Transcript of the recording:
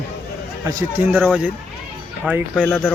असे तीन दरवाजे आहेत. हा एक पहिला दरवाजा.